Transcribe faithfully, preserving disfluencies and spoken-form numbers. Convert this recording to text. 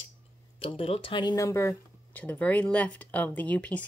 The little tiny number to the very left of the U P C.